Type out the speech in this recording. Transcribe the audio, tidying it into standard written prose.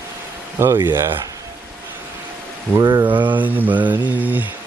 Oh yeah, we're on the money.